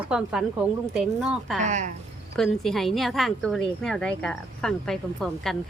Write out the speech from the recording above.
ความฝันของลุงเต็งเนาะค่ะ ค่ะ เพิ่นสิให้แนวทางตัวเลขแนวใดก็ฟังไปพร้อมๆกัน